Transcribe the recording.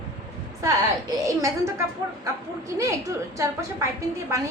এই ম্যাজেন্টা কাপড় কিনে একটু চারপাশে পাইপিং দিয়ে বানিয়ে।